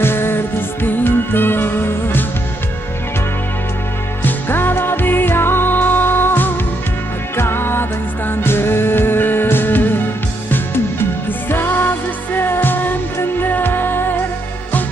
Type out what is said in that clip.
Distinto. Cada día, a cada instante. Quizás desemprender.